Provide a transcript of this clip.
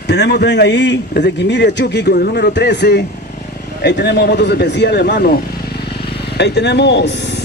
Tenemos también ahí, desde Quimiri a Chuqui con el número 13. Ahí tenemos motos especiales, hermano. Ahí tenemos.